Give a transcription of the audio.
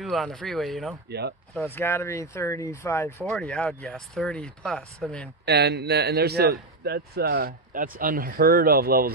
On the freeway, you know? Yeah. So it's got to be 35, 40, I would guess. 30 plus. I mean. And there's so that's unheard of levels.